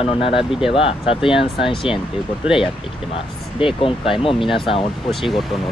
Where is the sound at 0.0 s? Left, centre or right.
Left.